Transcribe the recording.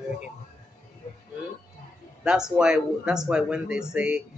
Him. That's why when they say